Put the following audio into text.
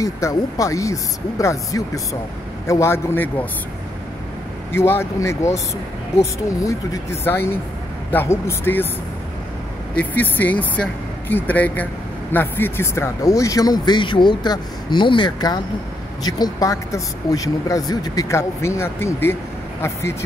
O país, o Brasil, pessoal, é o agronegócio. E o agronegócio gostou muito de design, da robustez, eficiência que entrega na Fiat Strada. Hoje eu não vejo outra no mercado de compactas, hoje no Brasil, de picape, vem atender a Fiat.